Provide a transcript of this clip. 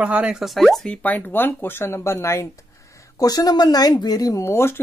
पढ़ा रहे हैं exercise 3.1 question number 9। Question number 9 very most।